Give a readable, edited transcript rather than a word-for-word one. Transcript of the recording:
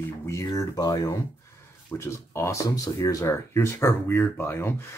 Weird biome, which is awesome. So here's our weird biome.